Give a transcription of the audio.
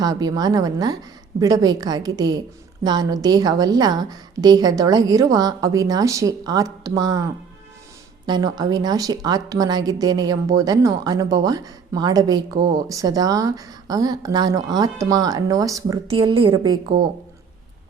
ಅಭಿಮಾನವನ್ನು ಬಿಡಬೇಕಾಗಿದೆ. ನಾನು ದೇಹವಲ್ಲ, ದೇಹದೊಳಗಿರುವ ಅವಿನಾಶಿ ಆತ್ಮ. ನಾನು ಅವಿನಾಶಿ ಆತ್ಮನಾಗಿದ್ದೇನೆ ಎಂಬುದನ್ನು ಅನುಭವ ಮಾಡಬೇಕು. ಸದಾ ನಾನು ಆತ್ಮ ಅನ್ನುವ ಸ್ಮೃತಿಯಲ್ಲಿ ಇರಬೇಕು.